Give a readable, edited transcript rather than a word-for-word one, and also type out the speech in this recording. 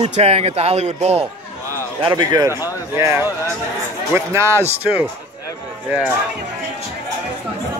Wu-Tang at the Hollywood Bowl. Wow. That'll be good. Yeah. With Nas too. Yeah.